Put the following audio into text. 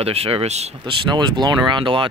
Weather Service. The snow is blown around a lot.